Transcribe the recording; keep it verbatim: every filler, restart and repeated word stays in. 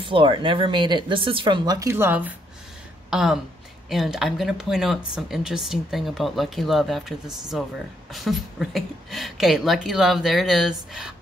Floor. Never made it. This is from Lucky Love. Um, and I'm gonna point out some interesting thing about Lucky Love after this is over. Right? Okay, Lucky Love, there it is.